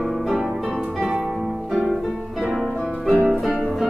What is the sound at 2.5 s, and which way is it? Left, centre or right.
Harp, centre.